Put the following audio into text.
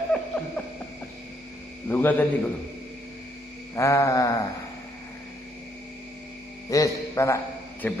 Lho ngoten niku lho. Ah. Wis penak.